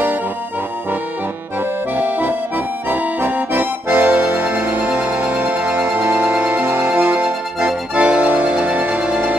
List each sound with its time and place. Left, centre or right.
2.0 s accordion: right
4.8 s music: right
5.2 s music: right
6.0 s music: right
6.9 s music: right
7.2 s organ: right